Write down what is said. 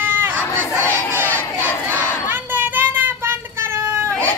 अब न सहेंगे अत्याचार। अंडे देना बंद करो।